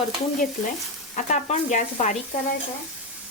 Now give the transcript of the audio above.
परतून घेतलंय. आता आपण गॅस बारीक करायचा आहे.